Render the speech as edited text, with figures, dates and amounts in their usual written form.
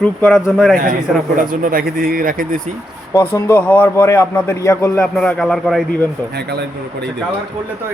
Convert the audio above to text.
Prove করার জন্য রেখে দিয়েছেন। প্রুভ করার জন্য রেখে দিয়েছি। পছন্দ হওয়ার পরে আপনাদের ইয়া করলে আপনারা কালার করাই দিবেন তো? হ্যাঁ, কালার করেই দেবো। কালার করলে তো।